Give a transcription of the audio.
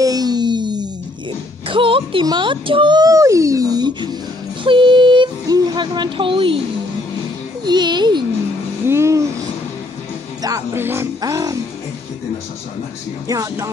Pokemon toy. Please, Pokemon toy. Yay. Έρχεται να σας αλλάξει.